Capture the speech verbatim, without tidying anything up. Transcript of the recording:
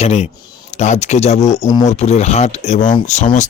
এখানে। তা আজকে যাব উমরপুরের হাট এবং সমস্ত।